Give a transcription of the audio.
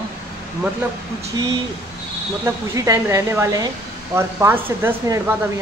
मतलब कुछ ही टाइम रहने वाले हैं और 5 से 10 मिनट बाद अभी।